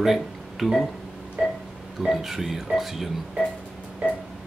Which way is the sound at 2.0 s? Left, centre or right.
Centre.